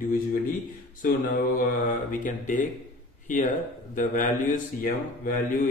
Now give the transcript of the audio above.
Individually. So now we can take here the values m value.